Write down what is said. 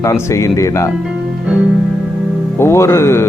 நான் செய்கின்றேனா? ஒவ்வொரு